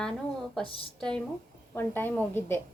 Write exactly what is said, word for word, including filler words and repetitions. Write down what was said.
ನಾನು first time one time ಹೋಗಿದ್ದೆ.